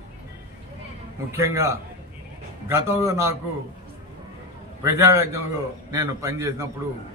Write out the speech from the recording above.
ముఖ్యంగా గతంలో నాకు ప్రజారాజ్యంలో నేను పనిచేసినప్పుడు.